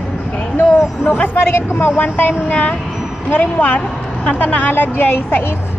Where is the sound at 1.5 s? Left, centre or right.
Left.